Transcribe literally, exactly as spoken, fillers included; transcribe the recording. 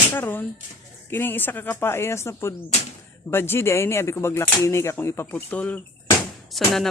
Karon kining isa ka kapayas na pud baji di ay ni abi ko baglaki ni akong ipaputol. So na.